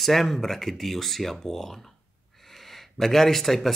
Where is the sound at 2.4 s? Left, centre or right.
Centre.